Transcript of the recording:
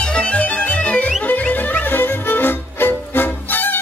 (no speech)